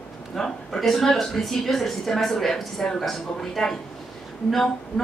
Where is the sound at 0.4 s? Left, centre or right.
Centre.